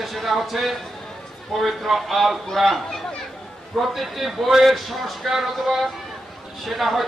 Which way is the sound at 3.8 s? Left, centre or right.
Centre.